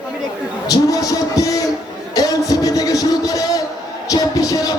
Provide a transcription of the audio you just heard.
যুব শক্তি, এনসিপি থেকে শুরু করে 24-এর।